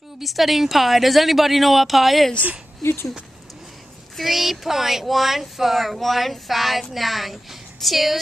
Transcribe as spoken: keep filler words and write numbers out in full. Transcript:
We'll be studying pi. Does anybody know what pi is? You two. Three point one four one five nine two.